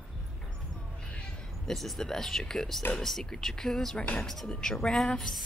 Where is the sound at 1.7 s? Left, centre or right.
Centre.